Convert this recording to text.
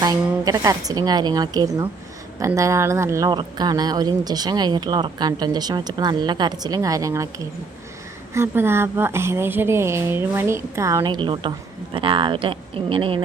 ഭയങ്കര കരച്ചിലും കാര്യങ്ങളൊക്കെ ആയിരുന്നു. അപ്പോൾ എന്തായാലും ആൾ നല്ല ഉറക്കമാണ്. ഒരു ഇഞ്ചക്ഷൻ കഴിഞ്ഞിട്ടുള്ള ഉറക്കമാണ് കേട്ടോ. ഇഞ്ചക്ഷൻ വെച്ചപ്പോൾ നല്ല കരച്ചിലും കാര്യങ്ങളൊക്കെ ആയിരുന്നു. അപ്പോൾ ഇതാ അപ്പോൾ ഏകദേശം ഒരു 7 മണി ഒക്കെ ആവണേ ഉള്ളൂ കേട്ടോ. അപ്പോൾ രാവിലെ ഇങ്ങനെയാണ്.